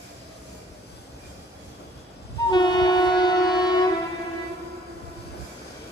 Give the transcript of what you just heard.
(no speech)